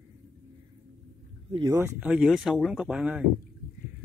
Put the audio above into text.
Ở giữa sâu lắm các bạn ơi.